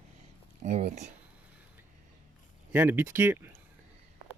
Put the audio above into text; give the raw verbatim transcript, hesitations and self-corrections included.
Evet. Yani bitki.